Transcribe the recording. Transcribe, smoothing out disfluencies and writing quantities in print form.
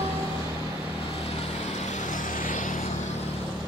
(no speech)